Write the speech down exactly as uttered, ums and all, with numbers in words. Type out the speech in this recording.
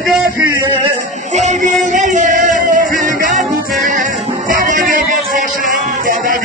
Kriye,